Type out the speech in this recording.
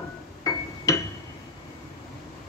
(no speech)